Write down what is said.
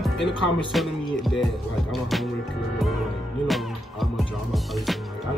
In the comments telling me that like I'm a homewrecker or like, you know, I'm a drama person. Like I